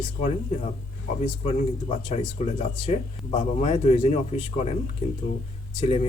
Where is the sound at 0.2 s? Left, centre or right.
Left.